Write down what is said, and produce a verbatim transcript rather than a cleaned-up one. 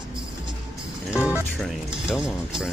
And train. Come on, train.